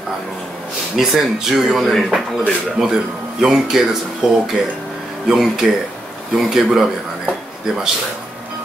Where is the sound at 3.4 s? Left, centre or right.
Centre.